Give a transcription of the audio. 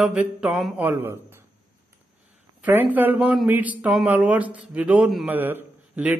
Love with Tom Allworth. Frank Whalburn meets Tom Allworth's widowed mother, Lady.